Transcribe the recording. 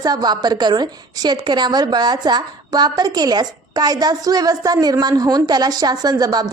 वापर करून शेतकऱ्यांवर बळाचा वापर केल्यास कायदा सुव्यवस्था निर्माण होऊन त्याला शासन जबाबदार.